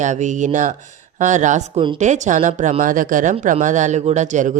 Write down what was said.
అవి రాసుకుంటే చాలా ప్రమాదకరం, ప్రమాదాలు కూడా జరుగుతాయి.